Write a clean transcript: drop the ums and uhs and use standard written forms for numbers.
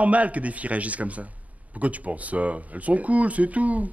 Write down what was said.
Normal que des filles réagissent comme ça. Pourquoi tu penses ça? Elles sont cool, c'est tout.